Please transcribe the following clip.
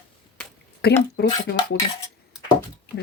Крем просто превосходный.